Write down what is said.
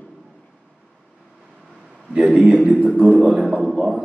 Jadi yang ditegur oleh Allah.